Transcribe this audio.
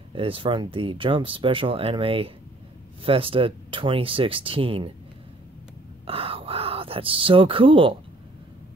It's from the Jump Special Anime Festa 2016. Oh wow, that's so cool!